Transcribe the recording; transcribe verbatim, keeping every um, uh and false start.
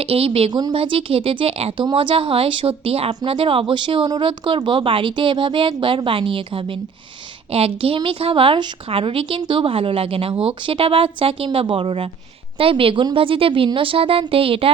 এই বেগুন ভাজি খেতে যে এত মজা হয়, সত্যি আপনাদের অবশ্যই অনুরোধ করব বাড়িতে এভাবে একবার বানিয়ে খাবেন। একঘেয়েমি খাবার কারোরই কিন্তু ভালো লাগে না, হোক সেটা বাচ্চা কিংবা বড়রা। তাই বেগুন ভাজিতে ভিন্ন স্বাদ আনতে এটা।